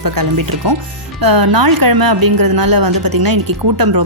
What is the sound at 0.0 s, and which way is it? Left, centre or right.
A woman's voice, right.